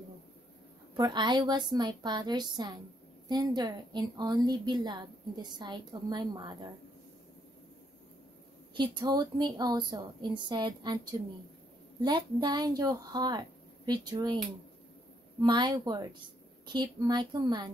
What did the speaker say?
For I was my father's son, tender and only beloved in the sight of my mother. He taught me also, and said unto me, Let thine your heart restrain my words, keep my commandments.